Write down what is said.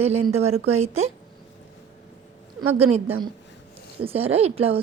తేలేంత వరకు అయితే మగ్గనిద్దాము. చూసారా, ఇట్లా.